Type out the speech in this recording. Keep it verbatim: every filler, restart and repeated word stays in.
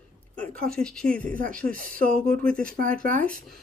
That cottage cheese is actually so good with this fried rice.